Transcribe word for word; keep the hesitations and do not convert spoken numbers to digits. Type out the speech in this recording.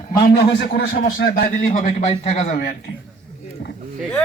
মামলা হয়েছে, কোনো সমস্যা নাই, দায় দিলেই হবে, কি বাইরে থাকা যাবে আর কি।